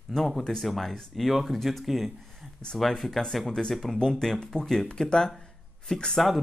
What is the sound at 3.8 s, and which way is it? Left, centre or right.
Speech, centre.